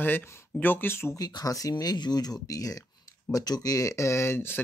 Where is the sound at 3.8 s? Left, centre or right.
Left.